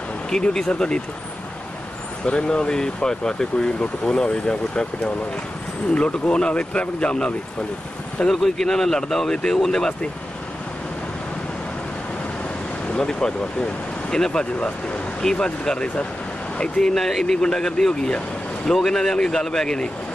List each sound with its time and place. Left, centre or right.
0.4 s speech: left
2.2 s speech: left
3.5 s speech: left
8.3 s speech: centre
12.9 s speech: left
16.8 s speech: centre
17.4 s speech: centre